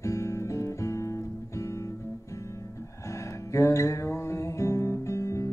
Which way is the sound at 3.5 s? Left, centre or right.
Left.